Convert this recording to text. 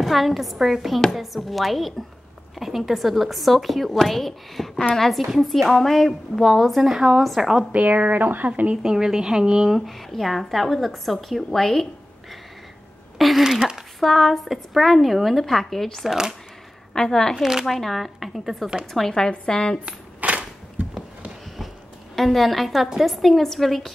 Planning to spray paint this white. I think this would look so cute white. And as you can see, all my walls in the house are all bare. I don't have anything really hanging. Yeah, that would look so cute white. And then I got floss. It's brand new in the package, so I thought, hey, why not? I think this was like 25 cents. And then I thought this thing was really cute.